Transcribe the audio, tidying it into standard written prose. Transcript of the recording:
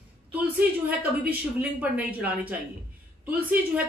तुलसी जो है कभी भी शिवलिंग पर नहीं चढ़ानी चाहिए। तुलसी जो है